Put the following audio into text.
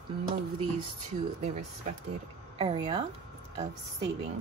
Move these to their respected area of saving.